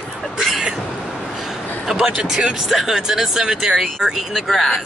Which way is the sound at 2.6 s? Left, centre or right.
Centre.